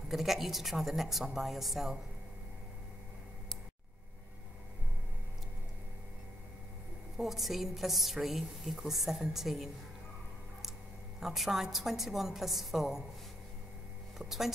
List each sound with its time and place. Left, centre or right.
0.1 s a woman's voice: centre
7.2 s a woman's voice: centre
11.1 s a woman's voice: centre
14.1 s speech: centre